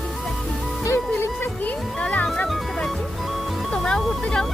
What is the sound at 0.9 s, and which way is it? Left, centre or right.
Music, left.